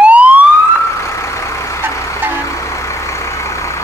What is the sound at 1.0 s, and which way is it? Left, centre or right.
Vehicle, left.